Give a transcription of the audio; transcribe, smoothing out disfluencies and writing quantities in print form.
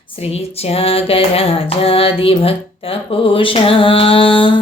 శ్రీత్యాగరాజాదిభక్తపోషా.